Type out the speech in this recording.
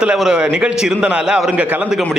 ஒரு நிகழ்ச்சி இருந்தனால அவர் இங்க கலந்துக்க முடியல.